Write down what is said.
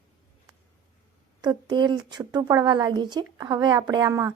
તો તેલ છૂટું પડવા લાગ્યું છે. હવે આપણે આમાં